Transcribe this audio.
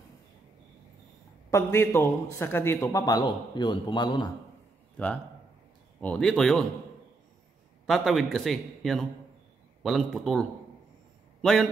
Pag dito, saka dito, papalo. Yun, pumalo na. Di ba? O, dito yun. Tatawid kasi. Yan o. Walang putol. Ngayon,